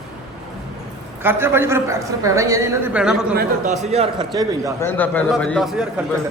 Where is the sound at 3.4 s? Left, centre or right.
Right.